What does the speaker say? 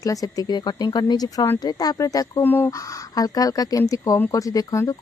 ସେତିକିରେ କଟିଂ କରିନେଇଛି ଫ୍ରଣ୍ଟରେ। ତାପରେ ତାକୁ ମୁଁ ହାଲକା ହାଲକା କେମିତି କମ୍ କରୁଛି ଦେଖନ୍ତୁ।